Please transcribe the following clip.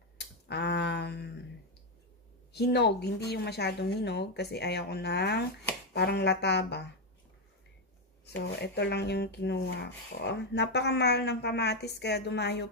Hinog, hindi yung masyadong hinog kasi ayaw ko ng parang lataba. So, ito lang yung kinuha ko. Napakamahal ng kamatis kaya dumayo.